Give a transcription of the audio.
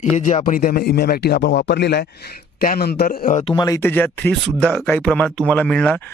हे जे आपण इथे इमॅमॅक्टिन आपण वापरलेलं आहे. त्यानंतर तुम्हाला इथे ज्या थ्रीसुद्धा काही प्रमाणात तुम्हाला मिळणार.